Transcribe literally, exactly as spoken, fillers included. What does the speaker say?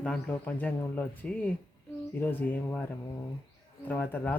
దాంట్లో పంచాంగంలో వచ్చి ఈరోజు ఏం వారము, తర్వాత.